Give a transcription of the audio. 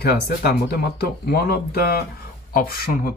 আছে, তার মধ্যে মাত্র one of the option.